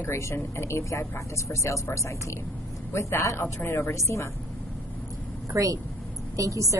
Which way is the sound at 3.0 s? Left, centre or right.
Left.